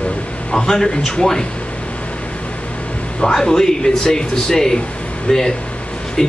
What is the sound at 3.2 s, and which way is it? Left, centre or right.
A man's voice, centre.